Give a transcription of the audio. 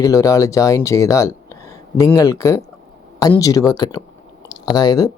ഒരാൾ ജോയിൻ ചെയ്താൽ നിങ്ങൾക്ക് 5 രൂപ കിട്ടും. അതായത്.